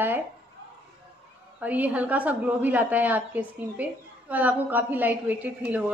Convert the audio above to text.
है और ये हल्का सा ग्लो भी लाता है आपके स्किन पे। उसके बाद आपको काफ़ी light weighted feel होगा।